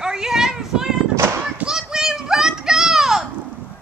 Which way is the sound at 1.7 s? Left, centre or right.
Centre.